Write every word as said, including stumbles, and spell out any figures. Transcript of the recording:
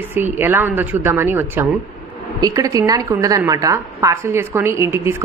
ఎలా ఉందో చూద్దామని వచ్చాము. ఇక్కడ తినడానికి ఉండదన్నమాట, పార్సల్ చేసుకొని ఇంటికి తీసుకు.